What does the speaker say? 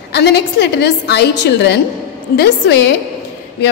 And the next letter is I, children. This way we